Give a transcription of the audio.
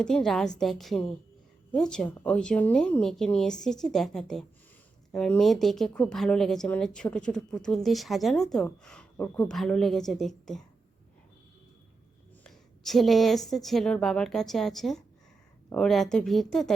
দিন রাস দেখেনি, বুঝেছো? ওই জন্যে মেয়েকে নিয়ে এসেছি দেখাতে। এবার মেয়ে দেখে খুব ভালো লেগেছে, মানে ছোটো ছোটো পুতুল দিয়ে সাজানো তো, ওর খুব ভালো লেগেছে দেখতে। ছেলে এসছে, ছেলে ওর বাবার কাছে আছে, ওর এত ভিড় তো তাই।